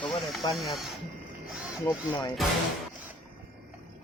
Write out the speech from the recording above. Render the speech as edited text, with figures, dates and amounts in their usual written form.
ก็บ่ได้ปั่นครับ งบหน่อย